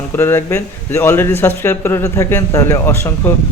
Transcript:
করে রাখবেন। যদি অলরেডি সাবস্ক্রাইব করে থাকেন তাহলে অসংখ্য।